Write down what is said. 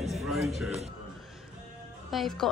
They've got